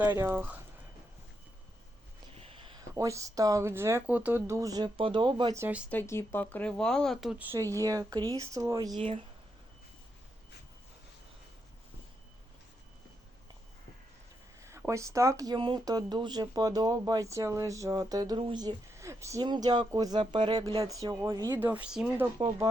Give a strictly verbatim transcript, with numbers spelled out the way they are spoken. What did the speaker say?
Ось так, Джеку тут дуже подобається ось такі покривала, тут ще є крісло є. Ось так йому тут дуже подобається лежати. Друзі, всім дякую за перегляд цього відео, всім до побачення.